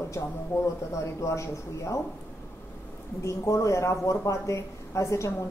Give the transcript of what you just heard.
Făceau, mongolo-tătarii doar jefuiau. Dincolo era vorba de, hai să zicem, un